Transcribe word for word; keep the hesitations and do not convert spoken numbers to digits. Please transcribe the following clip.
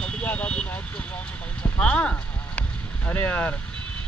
हाँ, अरे यार।